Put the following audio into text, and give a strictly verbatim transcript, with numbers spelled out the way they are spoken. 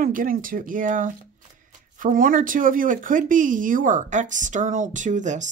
I'm getting to, yeah. For one or two of you, it could be you are external to this.